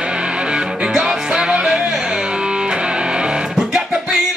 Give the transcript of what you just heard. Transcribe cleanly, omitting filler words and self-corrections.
In God's family, we got to be.